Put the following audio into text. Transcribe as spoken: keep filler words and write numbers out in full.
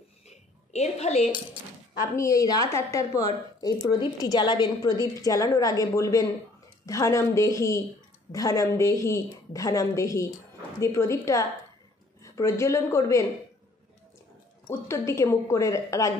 এর ফলে আপনি এই রাত আটটার পর এই প্রদীপটি জ্বালাবেন। প্রদীপ জ্বালানোর আগে বলবেন ধনম দেহি ধনম দেহি ধনম দেহি। দিয়ে প্রদীপটা প্রজ্বলন করবেন, উত্তর দিকে মুখ করে রাখবেন।